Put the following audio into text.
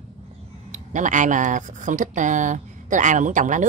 Nếu mà ai mà không thích, tức là ai mà muốn trồng lá nước.